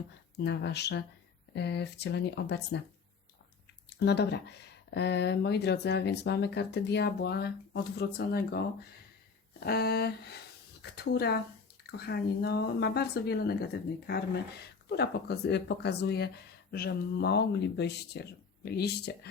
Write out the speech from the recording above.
Na wasze wcielenie obecne. No dobra, moi drodzy, a więc mamy kartę diabła odwróconego, która, kochani, no, ma bardzo wiele negatywnej karmy, która pokazuje, że moglibyście, że byliście.